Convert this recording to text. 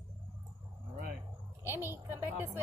All right. Emmy, come back this way.